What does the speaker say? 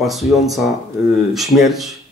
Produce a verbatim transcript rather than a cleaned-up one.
Pasująca y, śmierć.